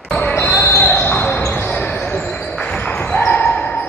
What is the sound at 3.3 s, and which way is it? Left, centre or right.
Dog, left.